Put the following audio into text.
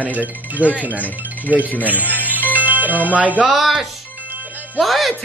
Way too many. Way too many. Oh my gosh! What?